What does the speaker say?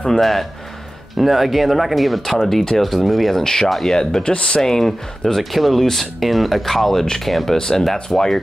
From that, now again, they're not going to give a ton of details because the movie hasn't shot yet, but just saying there's a killer loose in a college campus and that's why you're